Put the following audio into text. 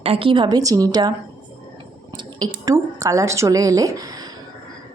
একইভাবে চিনিটা একটু কালার চলে এলে।